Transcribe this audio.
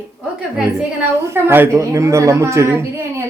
Okay friends, ಈಗ ನಾವು ಊಟ ಮಾಡ್ತೇವೆ. ಆಯ್ತು, ನಿಮ್ದೆಲ್ಲ ಮುಚ್ಚಿಡಿ. ಬಿರಿಯಾನಿ.